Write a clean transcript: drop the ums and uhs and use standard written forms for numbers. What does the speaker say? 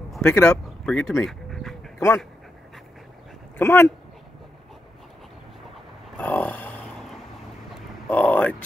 Pick it up. Bring it to me. Come on. Come on. Oh. Oh, I